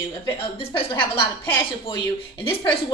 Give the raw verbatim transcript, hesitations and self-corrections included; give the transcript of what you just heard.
Uh, this person will have a lot of passion for you, and this person